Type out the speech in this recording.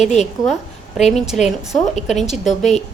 ఏది ఎక్కువ ప్రేమించలేను. సో ఇక్కడి నుంచి దొబ్బేయి.